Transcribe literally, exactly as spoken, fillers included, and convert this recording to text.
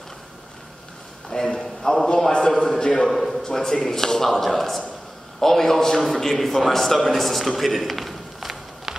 And I will go myself to the jail to Antigone to apologize. Only hope she will forgive me for my stubbornness and stupidity.